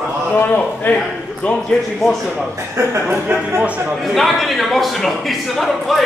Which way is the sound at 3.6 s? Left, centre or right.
Right.